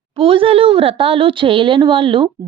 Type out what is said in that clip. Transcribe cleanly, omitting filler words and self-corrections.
పూజలు వ్రతాలు చేయలేని వాళ్ళు.